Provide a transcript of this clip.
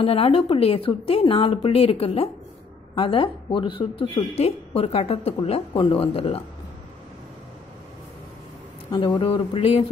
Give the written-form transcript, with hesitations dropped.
அந்த நடுப்புள்ளியை சுற்றி 4 புள்ளி இருக்குல்ல, அதை ஒரு சுற்று சுற்றி ஒரு கட்டத்துக்குள்ளே கொண்டு வந்துடலாம். அந்த ஒரு ஒரு புள்ளியும்.